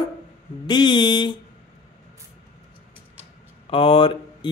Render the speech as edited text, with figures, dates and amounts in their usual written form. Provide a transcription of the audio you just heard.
D और।